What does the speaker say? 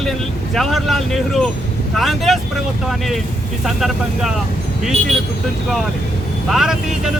జవహర్లాల్ నెహ్రూ కాంగ్రెస్ ప్రభుత్వం అని ఈ సందర్భంగా బీసీలు గుర్తుంచుకోవాలి. భారతీయ జనతా.